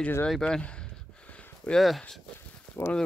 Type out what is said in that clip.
Ages, eh, Ben? But yeah, it's one of the